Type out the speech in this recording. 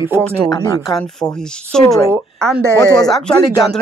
opening an account for his children, and but was actually gathering.